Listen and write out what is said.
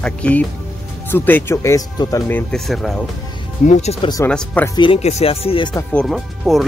Aquí su techo es totalmente cerrado. Muchas personas prefieren que sea así de esta forma por